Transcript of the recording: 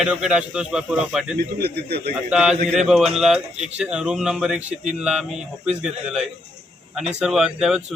Advocate Ashutosh Bapurao Patil. आता आज हिरे भवनला room number 103ला आम्ही ऑफिस घेतलेलं आहे आणि सर्व अद्ययावत.